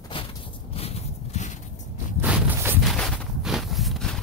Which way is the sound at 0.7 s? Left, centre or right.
Left.